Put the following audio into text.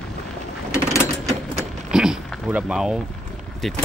ผู้รับเหมา ติด